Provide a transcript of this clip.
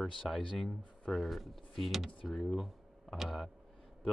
Sizing for feeding through.